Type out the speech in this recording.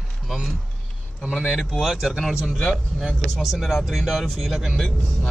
അപ്പം നമ്മൾ നേരെ പോവാ, ചെറുക്കനെ വിളിച്ചോണ്ടിരിക്കുക. പിന്നെ ക്രിസ്മസിന്റെ രാത്രീന്റെ ആ ഒരു ഫീലൊക്കെ ഉണ്ട്.